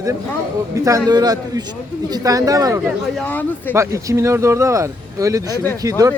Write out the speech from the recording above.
O bir tane de öyle attı. 3, iki tane daha var orada. Ayağını seveyim. Bak iki minör de orada var. Öyle düşün. 2, 4.